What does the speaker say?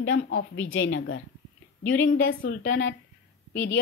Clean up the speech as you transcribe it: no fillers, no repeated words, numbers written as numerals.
Kingdom of Vijayanagar. During the Sultanate period.